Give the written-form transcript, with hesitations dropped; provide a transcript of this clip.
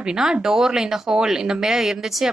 அப்படின்னா டோரில் இந்த ஹோல், இந்த மிரர் இருந்துச்சு.